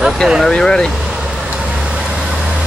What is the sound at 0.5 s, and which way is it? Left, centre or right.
Speech, centre.